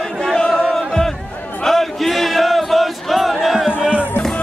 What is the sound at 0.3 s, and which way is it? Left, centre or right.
Chant, centre.